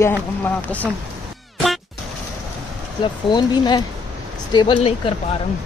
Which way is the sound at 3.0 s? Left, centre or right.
Centre.